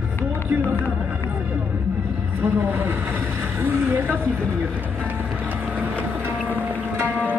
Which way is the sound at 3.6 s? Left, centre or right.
Right.